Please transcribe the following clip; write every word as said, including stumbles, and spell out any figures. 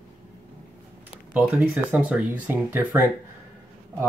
Both of these systems are using different